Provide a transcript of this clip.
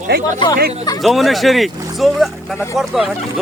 Jamuneshwari.